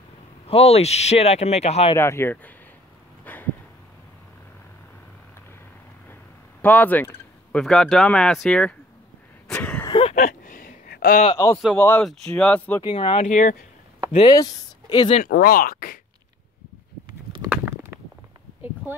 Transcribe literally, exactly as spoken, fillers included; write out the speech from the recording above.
Holy shit, I can make a hideout here. Pausing. We've got dumbass here. uh, also, while I was just looking around here, this isn't rock.